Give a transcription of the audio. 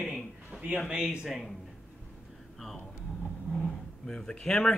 The amazing. I'll move the camera.